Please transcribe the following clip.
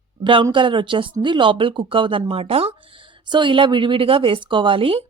Brown colour వచ్చేస్తుంది, లోపల cook అవ్వదన్నమాట. So ఇలా విడివిడిగా వేసుకోవాలి.